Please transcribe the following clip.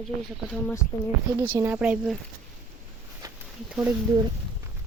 જોઈ શકો છો, મસ્ત થઈ ગઈ છે ને આપણે થોડીક દૂર.